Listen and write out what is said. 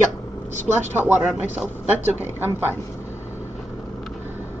Yep, splashed hot water on myself. That's okay, I'm fine.